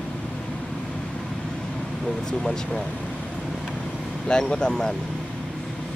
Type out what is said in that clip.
មើលកស៊ូបានឆ្ងាយឡែនគាត់តាមបាន។